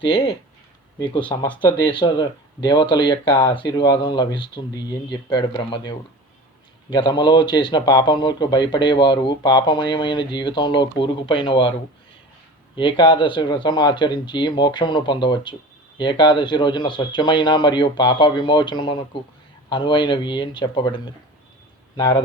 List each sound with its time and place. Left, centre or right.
0.9 s a man's voice: centre
12.7 s a man's voice: centre